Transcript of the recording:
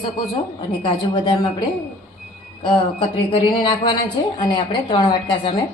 શકો છો. અને કાજુ બદામ આપણે કતરી કરીને નાખવાના છે અને આપણે 3 વાટકા સામે.